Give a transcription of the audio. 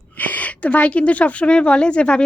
তো ভাই কিন্তু সবসময় বলে যে ভাবি।